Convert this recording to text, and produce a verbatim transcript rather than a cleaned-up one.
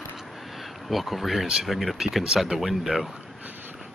Walk over here and see if I can get a peek inside the window.